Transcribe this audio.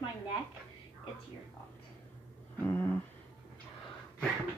My neck, it's your fault.